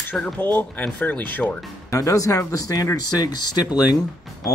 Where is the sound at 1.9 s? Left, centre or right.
Left.